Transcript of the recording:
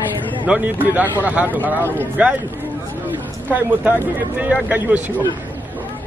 No niĩ ndirĩ ndakora handũ hararwo Ngai. Kaĩ mũtangĩgĩtĩĩa Ngai ũcio.